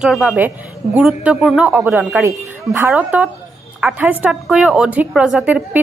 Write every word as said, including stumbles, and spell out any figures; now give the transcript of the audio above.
বাবে গুৰুত্বপূৰ্ণ অৱদানকাৰী। ভাৰতত আঠাইছটাতকৈও অধিক প্ৰজাতিৰ।